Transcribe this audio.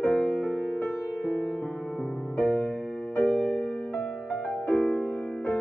(no speech)